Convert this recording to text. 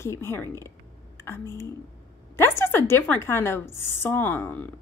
Keep hearing it. I mean, that's just a different kind of song.